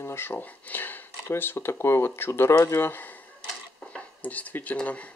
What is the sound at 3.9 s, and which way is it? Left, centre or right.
Speech, left.